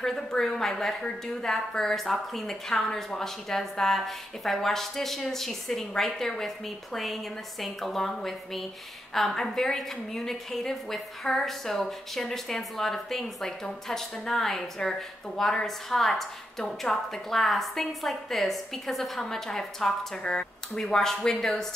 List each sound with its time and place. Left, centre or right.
0.0 s a woman's voice: centre
20.2 s a woman's voice: centre